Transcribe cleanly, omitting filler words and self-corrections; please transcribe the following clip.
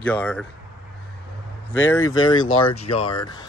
Yard. Very, very large yard.